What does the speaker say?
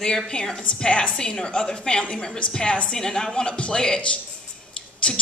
Their parents passing or other family members passing, and I want to pledge to